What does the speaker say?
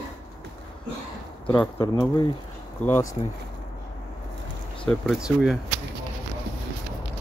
Трактор новий, класний, все працює.